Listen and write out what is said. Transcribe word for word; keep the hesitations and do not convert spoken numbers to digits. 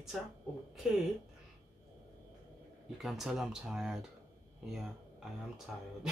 Okay. You can tell I'm tired. Yeah, I am tired.